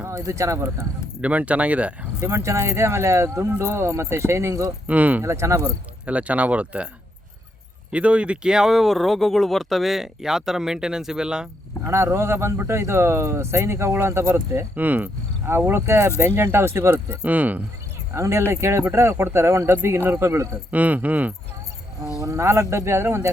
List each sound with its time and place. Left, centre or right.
0.3 s speech: right
1.2 s speech: centre
2.2 s speech: right
4.9 s speech: right
5.2 s speech: right
6.1 s speech: centre
7.9 s speech: centre
11.9 s speech: right
14.8 s speech: right
15.4 s speech: right
16.9 s speech: right
18.1 s speech: right
20.7 s speech: right
22.2 s speech: right